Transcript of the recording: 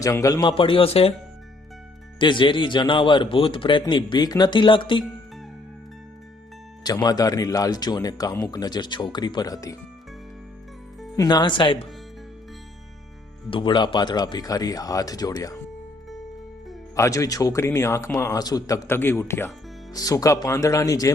જંગલમાં પડ્યો છે? તે ઝેરી જનાવર, ભૂત પ્રેતની બીક નથી લાગતી? જમાદારની લાલચુ અને કામુક નજર છોકરી પર હતી. ના સાહેબ. દુબળા પાતળા ભિખારીએ હાથ જોડ્યા. આજે છોકરીની આંખમાં આંસુ તગતગી ઉઠ્યા. સૂકા પાંદડાની જેમ.